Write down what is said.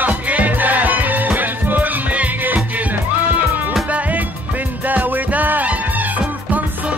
كده والكل جه كده. وبقيت بين ده وده سلطان.